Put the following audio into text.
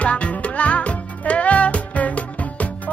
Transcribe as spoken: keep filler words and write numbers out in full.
สั่งลาเออ